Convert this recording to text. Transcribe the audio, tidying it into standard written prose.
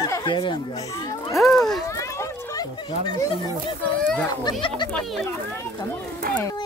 Dead end, guys. So it's got to be somewhere that way. Come on.